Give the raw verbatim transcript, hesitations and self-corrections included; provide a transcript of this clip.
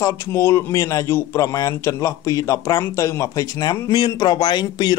ោតឈ្មោលមានអាយុប្រមាណចន្លោះពីដប់ប្រាំទៅម្ភៃឆ្នាំ មានប្រវែងពីរ